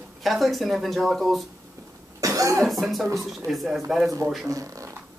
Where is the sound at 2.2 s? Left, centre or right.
Right.